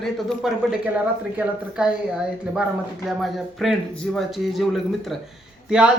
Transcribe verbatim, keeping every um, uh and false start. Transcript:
इथं दुपारी बड्डे केला, रात्री केला. तर काय अं, इथल्या बारामतीतल्या माझ्या फ्रेंड, जीवाचे जीवलग मित्र ते आल.